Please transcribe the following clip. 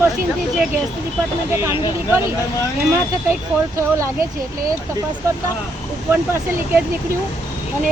મશીનથી જે ગેસ ડિપાર્ટમેન્ટે કામગીરી કરી એમાંથી કંઈક ફોલ્ટ થયો લાગે છે, એટલે એ તપાસ કરતાં ઉપવન પાસે લીકેજ નીકળ્યું અને.